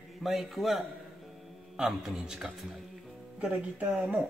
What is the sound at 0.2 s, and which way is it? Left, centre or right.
A man's voice, centre.